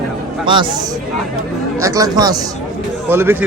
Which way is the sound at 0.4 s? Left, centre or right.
Centre.